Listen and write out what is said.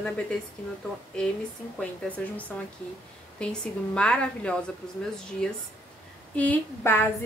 Na BT Skin no tom M50, essa junção aqui tem sido maravilhosa para os meus dias. E base.